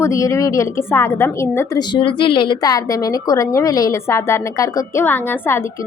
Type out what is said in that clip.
പുതിയൊരു വീഡിയോയിലേക്ക് സ്വാഗതം. ഇന്ന് തൃശ്ശൂർ ജില്ലയിൽ താരതമ്യേന കുറഞ്ഞ വിലയിൽ സാധാരണക്കാർക്കൊക്കെ വാങ്ങാൻ സാധിക്കുന്ന.